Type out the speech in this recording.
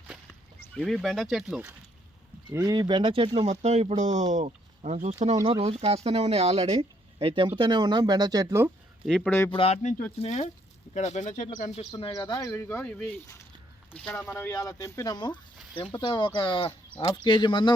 ఇవి బెండ చెట్లు. ఈ బెండ చెట్లు మొత్తం ఇప్పుడు మనం చూస్తూనే ఉన్నాం, రోజు కాస్తూనే ఉన్నాయి. ఆల్రెడీ అవి తెంపుతూనే ఉన్నాం బెండ చెట్లు. ఇప్పుడు అటు నుంచి వచ్చినాయి. ఇక్కడ బెండ చెట్లు కనిపిస్తున్నాయి కదా, ఇవిగో ఇవి ఇక్కడ మనం ఇవాళ తెంపినాము. తెంపితే ఒక హాఫ్ కేజీ మందం.